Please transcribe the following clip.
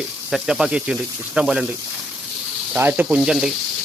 സെറ്റപ്പാക്കി വെച്ചിട്ടുണ്ട്. ഇഷ്ടം പോലെ ഉണ്ട്. താഴത്ത് പുഞ്ചുണ്ട്.